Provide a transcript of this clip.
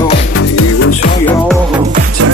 一无所有。